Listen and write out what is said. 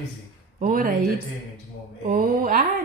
Alright. Entertainment. Oh, ah.